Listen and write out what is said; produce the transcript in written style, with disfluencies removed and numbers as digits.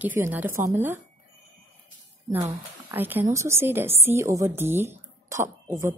Give you another formula. Now, I can also say that C over D, top over